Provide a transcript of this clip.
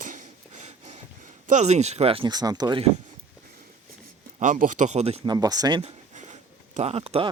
Та з інших верхніх санаторіїв. Або хто ходить на басейн. Так.